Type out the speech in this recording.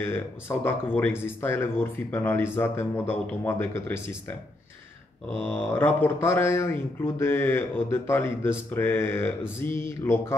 Sau dacă vor exista, ele vor fi penalizate în mod automat de către sistem. Raportarea include detalii despre zi, locație.